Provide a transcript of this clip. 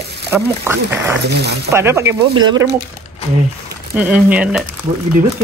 Remuk. Ademnya mantap. Padahal pakai mobil remuk. Ya enggak. Gede banget.